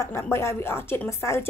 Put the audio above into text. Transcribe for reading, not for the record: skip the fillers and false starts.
ដើម្បីឲ្យវាអស់ជាតិម្សៅ។